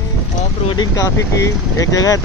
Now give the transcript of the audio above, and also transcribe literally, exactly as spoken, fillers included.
Off roading काफ़ी की, एक जगह।